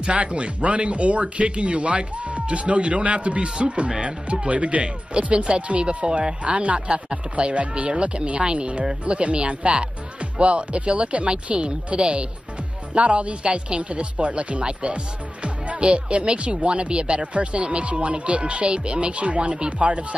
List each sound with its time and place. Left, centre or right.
0.0 s speech: right
3.4 s speech: right
15.4 s music: right
15.8 s speech: right